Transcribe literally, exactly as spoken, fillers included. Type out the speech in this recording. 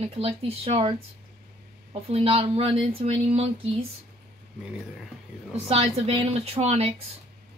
Gonna collect these shards. Hopefully not run into any monkeys. Me neither. Even the size of animatronics.